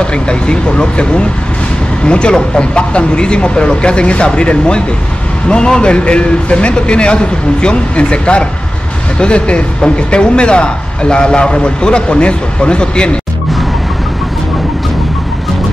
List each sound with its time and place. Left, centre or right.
0.0 s speech: left